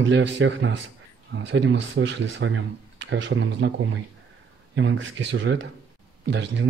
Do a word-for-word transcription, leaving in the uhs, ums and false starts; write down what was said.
Для всех нас. Сегодня мы слышали с вами хорошо нам знакомый евангельский сюжет. Даже не знаю,